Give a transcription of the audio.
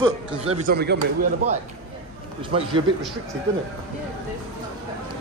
Foot, because every time we come here, we had a bike, which makes you a bit restricted, doesn't it? Yeah, this is much better.